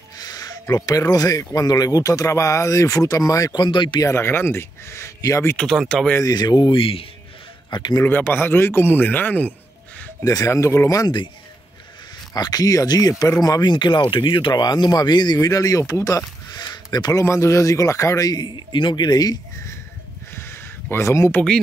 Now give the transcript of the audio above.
Los perros cuando les gusta trabajar disfrutan más es cuando hay piaras grandes. Y ha visto tantas veces, dice, uy, aquí me lo voy a pasar yo ahí como un enano, deseando que lo mande. Aquí, allí, el perro más bien que la otra, yo trabajando más bien, digo, mira, lío puta. Después lo mando yo allí con las cabras y no quiere ir. Porque son muy poquinas.